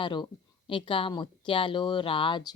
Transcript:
ఇక ముత్యాలు, రాజు.